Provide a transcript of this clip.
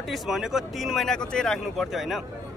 Notice भनेको 3 महिनाको चाहिँ राख्नु पर्थ्यो होइन।